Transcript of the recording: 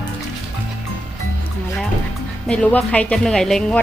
มาแล้ว ไม่รู้ว่าใครจะเหนื่อยเลยงวด